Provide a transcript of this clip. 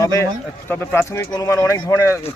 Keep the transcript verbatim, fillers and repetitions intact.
তবে তবে প্রাথমিক অনুমান অনেক ধরনের।